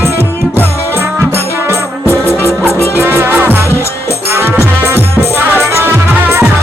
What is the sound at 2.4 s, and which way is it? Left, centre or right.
Music, left.